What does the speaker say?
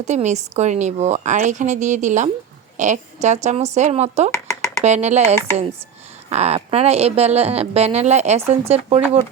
Mix করে নিব। আর এখানে দিয়ে দিলাম 1 চা চামচের মতো ভ্যানিলা এসেন্স। আপনারা এই ভ্যানিলা এসেন্সের পরিবর্তে।